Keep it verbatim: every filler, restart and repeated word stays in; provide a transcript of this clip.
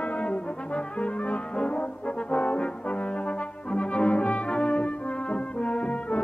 (no speech)